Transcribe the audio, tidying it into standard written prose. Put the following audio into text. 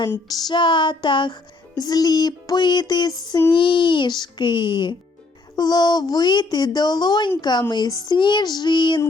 Санчатах, зліпити сніжки, ловити долоньками сніжинки.